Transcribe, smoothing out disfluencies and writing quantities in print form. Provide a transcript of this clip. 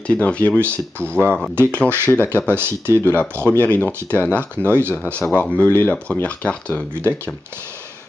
D'un virus, c'est de pouvoir déclencher la capacité de la première identité anarque, Noise, à savoir meuler la première carte du deck.